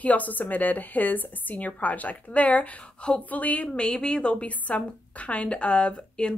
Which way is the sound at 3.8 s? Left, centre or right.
Centre.